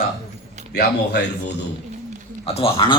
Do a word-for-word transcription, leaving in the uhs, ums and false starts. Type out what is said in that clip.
ವ್ಯಾಮೋಹ ಇರ್ಬೋದು ಅಥವಾ ಹಣ.